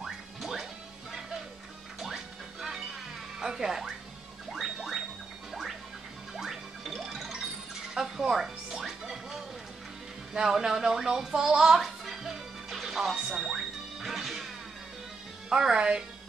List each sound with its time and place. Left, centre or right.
0.0 s music: centre
2.0 s music: centre
5.5 s alarm clock: centre
6.3 s music: centre
15.5 s music: centre